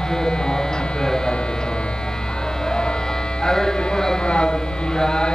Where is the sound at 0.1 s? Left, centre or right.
Left.